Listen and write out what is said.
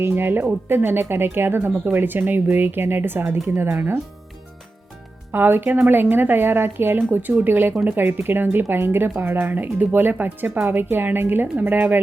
കഴിഞ്ഞാൽ ഒട്ടും തന്നെ കലയ്ക്കാതെ നമുക്ക് വെളിച്ചെണ്ണ ഉപയോഗിക്കാനായിട്ട് സാധിക്കുന്നതാണ്. പാവയ്ക്ക നമ്മൾ എങ്ങനെ തയ്യാറാക്കിയാലും കൊച്ചുകുട്ടികളെ കൊണ്ട് കഴിപ്പിക്കണമെങ്കിൽ ഭയങ്കര പാടാണ്. ഇതുപോലെ പച്ച പാവയ്ക്കയാണെങ്കിൽ നമ്മുടെ ആ